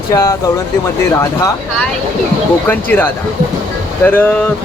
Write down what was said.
च्या गवळंतीमधली राधा, कोकणची राधा. तर.